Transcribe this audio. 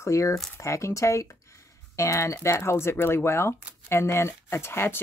clear packing tape, and that holds it really well. And then attach